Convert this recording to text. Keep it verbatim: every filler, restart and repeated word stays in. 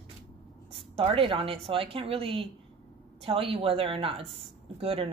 Started on it, so I can't really tell you whether or not it's good or not.